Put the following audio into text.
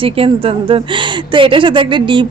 Chicken তন্দুর। তো এটার সাথে একটা ডিপ।